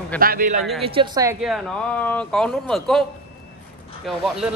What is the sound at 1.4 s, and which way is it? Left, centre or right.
Speech, centre.